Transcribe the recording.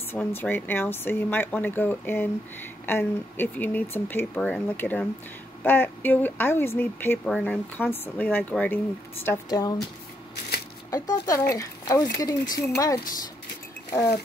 Ones right now, so you might want to go in and if you need some paper and look at them. But you know, I always need paper and I'm constantly like writing stuff down. I thought that I was getting too much.